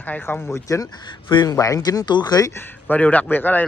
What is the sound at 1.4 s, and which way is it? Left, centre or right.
Speech, left.